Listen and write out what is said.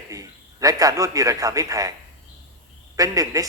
ดี และการนวดมีราคาไม่แพง เป็นหนึ่งใน